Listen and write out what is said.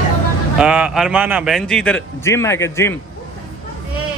अरमाना बहन जी इधर जिम है क्या? जिम?